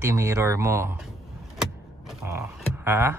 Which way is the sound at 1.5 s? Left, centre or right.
Centre.